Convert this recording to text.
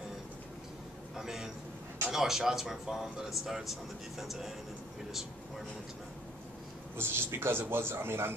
And, I mean, I know our shots weren't falling, but it starts on the defensive end, and we just weren't in it tonight. Was it just because it was? I mean, I